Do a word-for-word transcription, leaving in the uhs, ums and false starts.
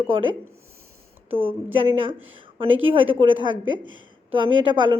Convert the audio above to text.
করে, তো জানি না, অনেকেই হয়তো করে থাকবে। তো আমি এটা পালন।